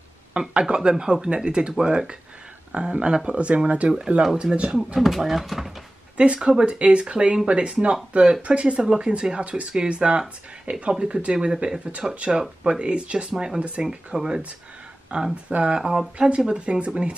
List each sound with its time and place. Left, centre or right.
0.3 s speech: right
4.9 s speech: centre
6.1 s speech: right
12.3 s speech: right
13.3 s speech: centre
13.6 s speech: right
13.8 s speech: centre